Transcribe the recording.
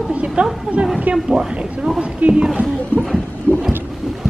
Dat je dat nog eens even een keer een por geeft. En nog eens een keer hier op de lokken.